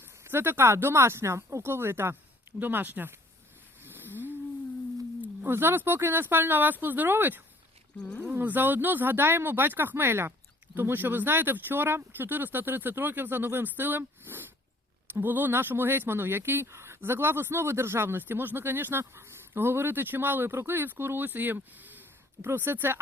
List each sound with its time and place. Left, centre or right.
0.0 s speech: right
3.8 s a sound: right
5.2 s speech: right
7.9 s speech: centre
8.2 s speech: right